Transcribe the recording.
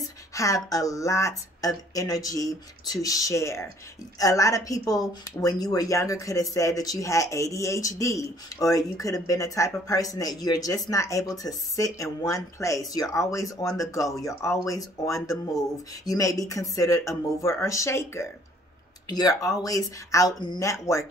Have a lot of energy to share. A lot of people, when you were younger, could have said that you had ADHD, or you could have been a type of person that you're just not able to sit in one place. You're always on the go. You're always on the move. You may be considered a mover or shaker. You're always out networking.